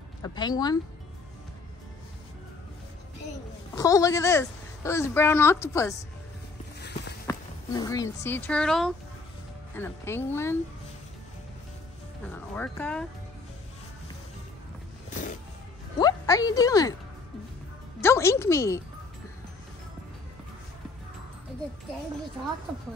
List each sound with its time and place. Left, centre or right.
0.2 s a woman's voice: centre
3.7 s a woman's voice: centre
7.2 s speech: centre
12.5 s speech: centre
15.0 s music: centre
16.0 s a woman's voice: centre
18.0 s a woman's voice: centre